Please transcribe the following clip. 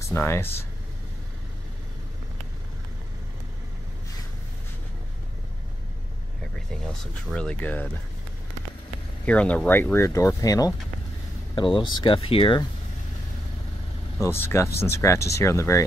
Nice. Everything else looks really good. Here on the right rear door panel, got a little scuff here, little scuffs and scratches here on the very